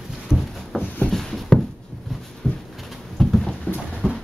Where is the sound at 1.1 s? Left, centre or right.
Centre.